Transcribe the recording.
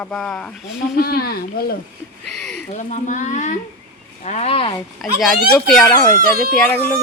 বাবা। মামা বলো, বলো মামা। আজকেও পেয়ারা হয়েছে, আজকে পেয়ারাগুলো।